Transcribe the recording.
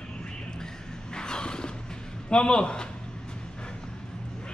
One more.